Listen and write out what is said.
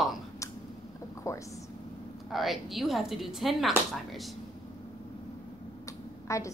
Of course. All right, you have to do 10 mountain climbers. I